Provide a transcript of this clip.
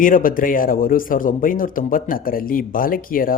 ವೀರಭದ್ರಯ್ಯರವರು 1994ರಲ್ಲಿ ಬಾಲಕಿಯರ